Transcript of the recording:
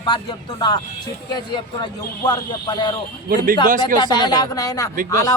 చెప్తున్నా, చిట్కేసి చెప్తున్నా, ఎవ్వరు చెప్పలేరు. ఇప్పుడు బిగ్ బాస్ కి వస్తున్నట్టు. డైలాగ్ నైనా బిగ్ బాస్. అలా.